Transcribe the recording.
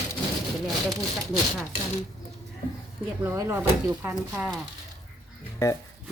ก็แล้วแต่ผู้สั่งลูกค้าสั่ง เรียบร้อยรอบรรจุภัณฑ์ค่ะ